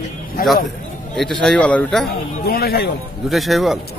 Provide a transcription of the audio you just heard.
যাতে এটা শাহিওয়াল আর ওটা? দুটোই শাহিওয়াল। দুটোই শাহিওয়াল।